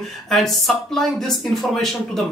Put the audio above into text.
and supplying this information to the